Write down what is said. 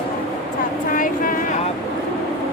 ฉัตรชัยค่ะ ครับ